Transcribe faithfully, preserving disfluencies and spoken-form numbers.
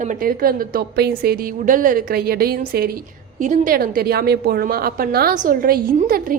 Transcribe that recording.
நம்மகிட்ட இருக்கிற அந்த தொப்பையும் சரி, உடலில் இருக்கிற எடையும் சரி, இருந்த இடம் தெரியாமே போகணுமா? அப்போ நான் சொல்கிற இந்த ட்ரிங்க்.